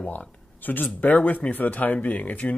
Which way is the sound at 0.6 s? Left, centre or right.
Left.